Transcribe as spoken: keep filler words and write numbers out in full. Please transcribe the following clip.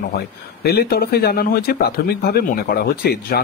হয়। রেলের তরফে জানানো হয়েছে, প্রাথমিকভাবে মনে করা হচ্ছে।